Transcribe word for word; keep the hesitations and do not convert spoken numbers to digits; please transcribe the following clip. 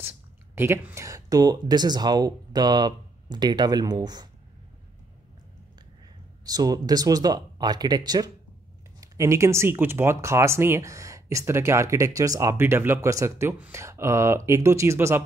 ठीक है, तो this is how the data will move. So this was the architecture and you can see कुछ बहुत खास नहीं है। इस तरह के आर्किटेक्चर्स आप भी डेवलप कर सकते हो। एक दो चीज़ बस आप।